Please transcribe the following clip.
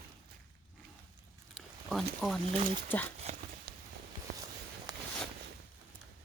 อ่อนๆเลยจ้ะ